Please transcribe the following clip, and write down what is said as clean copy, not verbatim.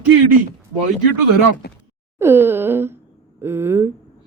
ഇടി വൈകിട്ട് തരാം.